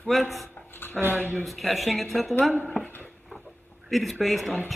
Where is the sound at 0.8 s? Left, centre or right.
Left.